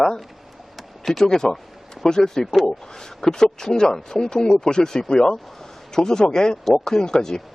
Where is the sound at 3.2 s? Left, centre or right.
Centre.